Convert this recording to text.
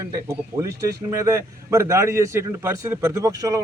అంటే ఒక police station మీదే మరి దాడి చేసేటువంటి పరిస్థితి ప్రతిపక్షంలో.